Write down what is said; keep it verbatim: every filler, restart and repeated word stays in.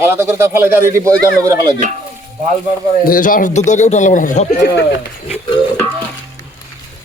আলাদা করে তা ফালাই দে, আর এটি গামলা করে ফালাই দে। দুধকে উঠান লাগবো না।